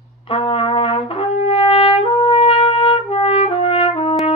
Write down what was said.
(no speech)